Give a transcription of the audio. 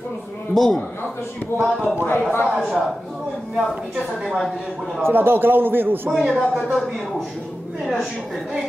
Bun. Hai, bă, Buraca, stai așa. De ce să te mai întâlnești cu Și la două, că la unul vin rușii. Mâine dacă dă vin rușii, vine și pe trei.